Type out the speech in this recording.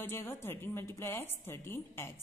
हो जाएगा 13 multiply x 13x।